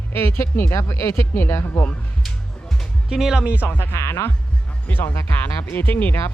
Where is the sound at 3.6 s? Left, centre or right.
Left.